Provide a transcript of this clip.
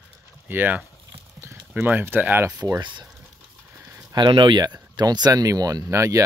Yeah, we might have to add a fourth. I don't know yet. Don't send me one. Not yet.